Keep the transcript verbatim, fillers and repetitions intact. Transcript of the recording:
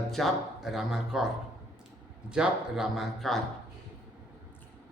জাপ রামাকর, জাপ রামাকার।